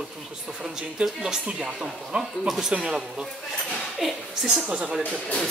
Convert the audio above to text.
In questo frangente l'ho studiata un po', no? Ma questo è il mio lavoro. E stessa cosa vale per te.